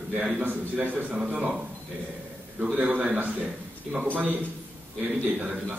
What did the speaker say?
であります内田仁様との、ログでございまして、今ここに、見ていただきます。